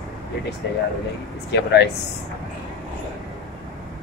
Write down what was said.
ये डिश तैयार हो जाएगी। इसकी अब राइस।